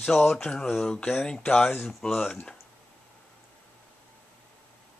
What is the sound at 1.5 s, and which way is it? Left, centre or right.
Speech, left.